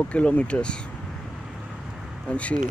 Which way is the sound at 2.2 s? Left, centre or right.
Centre.